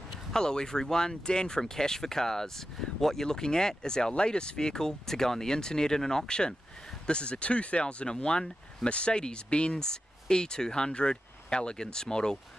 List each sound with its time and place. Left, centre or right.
0.3 s speech: centre